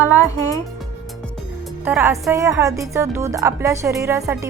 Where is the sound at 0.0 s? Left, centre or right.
Centre.